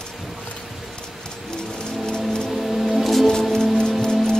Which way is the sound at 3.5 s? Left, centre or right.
Centre.